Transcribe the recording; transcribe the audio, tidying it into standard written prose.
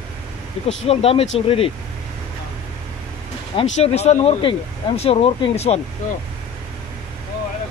Because this one damaged already. I'm sure this one working. I'm sure working this one.